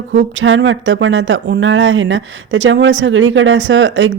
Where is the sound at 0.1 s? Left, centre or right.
Right.